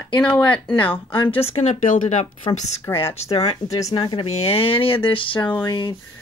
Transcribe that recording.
You know what? No, I'm just going to build it up from scratch. There's not going to be any of this showing.